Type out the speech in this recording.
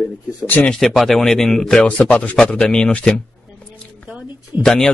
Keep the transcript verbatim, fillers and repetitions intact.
Cine știe, poate unii dintre o sută patruzeci și patru de mii, nu știm. Daniel.